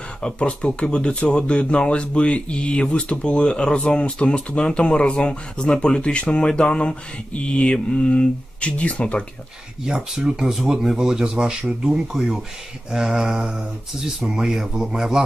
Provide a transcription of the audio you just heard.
Профспілки би до цього доєднались би і виступили разом з тими студентами, разом з неполітичним Майданом. І чи дійсно так є? Я абсолютно згодний, Володя, з вашою думкою. Це, звісно, моя власна.